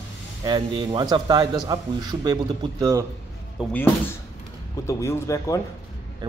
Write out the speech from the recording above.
And then once I've tied this up, we should be able to put the wheels back on. And